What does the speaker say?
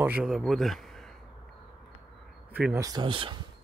Može da bude fina staza.